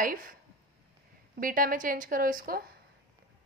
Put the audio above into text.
5, beta में change करो इसको।